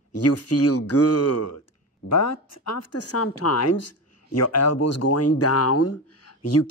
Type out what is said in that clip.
You feel good. But after some times, your elbows going down, you